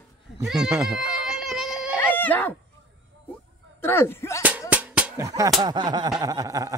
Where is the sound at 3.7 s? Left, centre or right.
Centre.